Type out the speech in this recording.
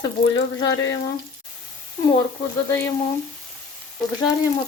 Цибулю обжарюємо, моркву додаємо, обжарюємо.